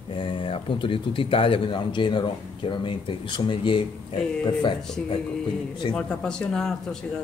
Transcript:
Appunto di tutta Italia, quindi ha un genero, chiaramente il sommelier è perfetto. Sì, ecco, quindi, è molto appassionato, si dà.